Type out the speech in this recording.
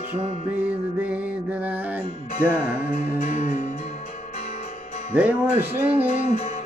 Will be the day that I die. They were singing.